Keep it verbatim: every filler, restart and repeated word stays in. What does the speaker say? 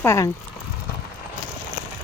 Vàng.